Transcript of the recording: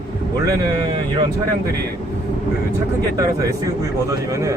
원래는 이런 차량들이 그 차 크기에 따라서 SUV 버전이면은